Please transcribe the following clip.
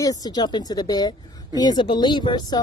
Is to jump into the bed. He is a believer, so.